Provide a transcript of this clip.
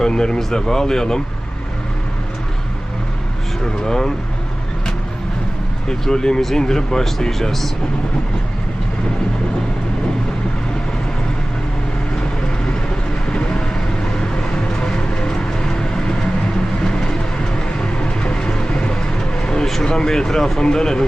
Önlerimizi de bağlayalım. Şuradan hidroliğimizi indirip başlayacağız. Şuradan bir etrafını dönelim.